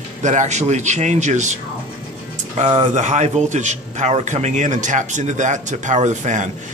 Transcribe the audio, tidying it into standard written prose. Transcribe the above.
that actually changes the high voltage power coming in and taps into that to power the fan.